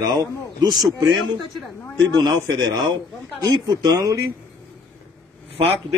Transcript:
Do Supremo Tribunal Federal, imputando-lhe fato.